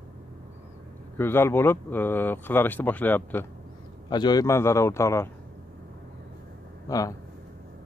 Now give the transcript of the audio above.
Go'zal bo'lib qizarishni boshlayapti. Ajoyib manzara, o'rtoqlar. Ha.